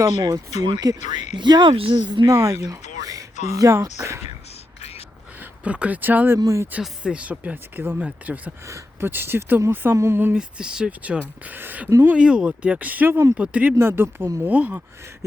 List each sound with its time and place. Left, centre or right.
0.2 s speech: right
2.2 s speech: right
5.4 s speech: centre
6.4 s speech: right
6.8 s speech: centre
8.6 s speech: right
10.3 s speech: centre
12.0 s speech: centre
13.7 s speech: right